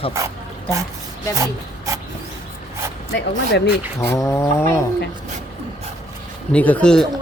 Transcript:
ครับ จ้ะ แบบนี้ ได้ออกมาแบบนี้ อ๋อ นี่ก็คือ